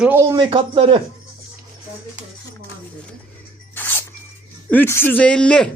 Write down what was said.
10 ve katları. 350.